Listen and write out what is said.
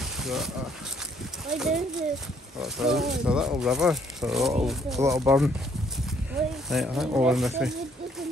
It's a little river, it's a little burn. Right, I think we're in this way.